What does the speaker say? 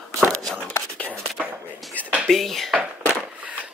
Alright, now let me put the camera back where it needs to be.